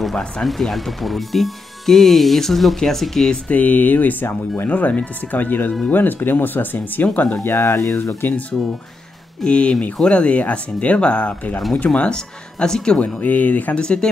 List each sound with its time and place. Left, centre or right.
0.4 s speech: centre
3.5 s speech: left
7.4 s speech: left
8.3 s speech: left
9.4 s speech: left
10.3 s speech: left
12.1 s speech: centre
13.0 s speech: left